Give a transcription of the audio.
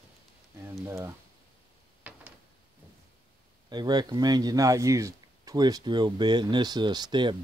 And they recommend you not use a twist drill bit, and this is a step